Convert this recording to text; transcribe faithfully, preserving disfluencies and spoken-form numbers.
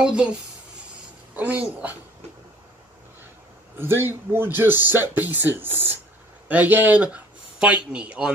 The f- I mean, they were just set pieces. Again, fight me on.